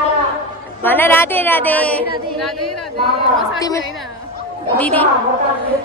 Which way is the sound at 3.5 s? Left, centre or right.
Centre.